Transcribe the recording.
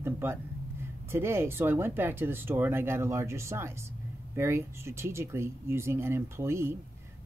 The button. Today, so I went back to the store and I got a larger size, very strategically using an employee.